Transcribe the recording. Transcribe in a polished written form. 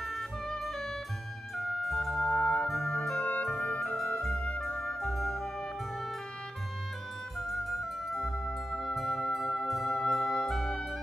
(no speech)